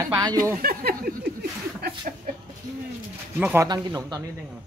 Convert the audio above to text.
ปลาอยู่ มาขอตังค์กินขนมตอนนี้ได้ไงวะ?